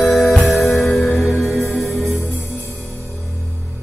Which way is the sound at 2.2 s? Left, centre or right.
Right.